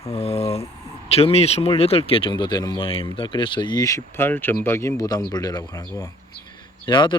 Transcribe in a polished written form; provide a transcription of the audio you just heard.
점이 28개 정도 되는 모양입니다. 그래서 28 점박이 무당벌레라고 하고, 야들.